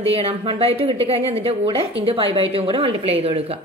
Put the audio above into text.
എന്ത് ചെയ്യണം? 1/2 കിട്ടിക്കഴിഞ്ഞാൽ അതിന്റെ കൂടെ into pi by 2 കൂടെ മൾട്ടിപ്ലൈ ചെയ്ത് കൊടുക്കുക.